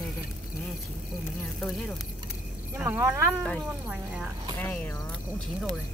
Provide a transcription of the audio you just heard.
Đây, đây, mấy này chín, ôi mấy này nó tơi hết rồi. Nhưng mà ngon lắm luôn mọi người ạ. Cái này nó cũng chín rồi.